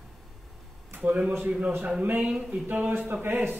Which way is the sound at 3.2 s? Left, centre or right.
Right.